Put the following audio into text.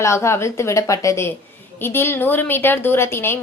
அவிழ்த்து விடப்பட்டது. இதில் 100 மீட்டர் தூரத்தினை.